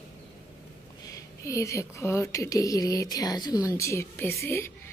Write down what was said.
ये देखो टिड्डी गिर गई थी आज मंजी पे से।